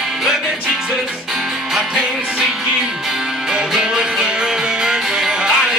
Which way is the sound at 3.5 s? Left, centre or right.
Centre.